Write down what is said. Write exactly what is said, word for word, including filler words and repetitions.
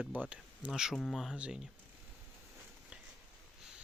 Придбати в нашому магазині.